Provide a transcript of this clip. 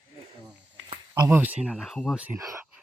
Abo sina la, abo sina la.